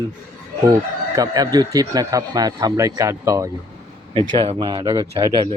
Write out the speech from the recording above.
ผูกกับแอป YouTrip นะครับ มาทำรายการต่ออยู่ ไม่ใช่เอามาแล้วก็ใช้ได้เลย